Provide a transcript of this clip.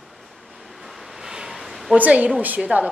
我这一路学到的。